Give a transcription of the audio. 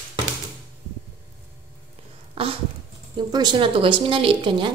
Ah, yung person na to guys, minaliit ka niya.